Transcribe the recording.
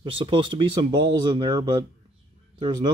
There's supposed to be some balls in there, but there's